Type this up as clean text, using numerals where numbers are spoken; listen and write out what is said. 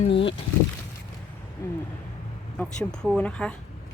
นี้ ออกชมพูนะคะ